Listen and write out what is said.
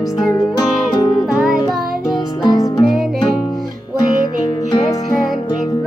Him waving bye-bye this last minute, waving his hand with.